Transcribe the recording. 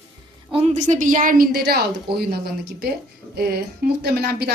Onun dışında bir yer minderi aldık oyun alanı gibi. Muhtemelen bir